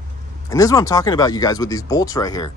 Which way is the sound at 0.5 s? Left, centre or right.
Centre.